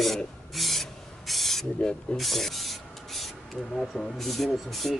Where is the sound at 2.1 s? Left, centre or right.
Centre.